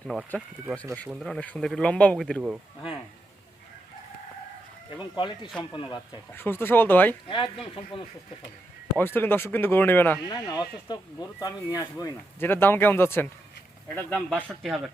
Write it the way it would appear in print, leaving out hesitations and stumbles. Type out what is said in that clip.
বাচ্চা দেখতে পাচ্ছেন দর্শক বন্ধুরা, অনেক সুন্দর একটি লম্বা প্রকৃতির গরু। হ্যাঁ, এবং কোয়ালিটি সম্পন্ন বাচ্চা এটা। সুস্থ সবল তো ভাই? একদম সম্পূর্ণ সুস্থ সবল। অসুস্থ কিন্তু দর্শক কিন্তু গরু নেবে না। না না, অসুস্থ গরু তো আমি নিয়ে আসবোই না। যেটার দাম কেমন যাচ্ছেন? এটার দাম 62,000।